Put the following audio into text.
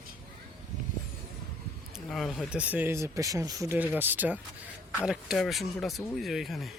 আর হইতেছে এই যে প্যাশন ফ্রুটের গাছটা, আরেকটা প্যাশন ফ্রুট আছে ওই যে ওইখানে।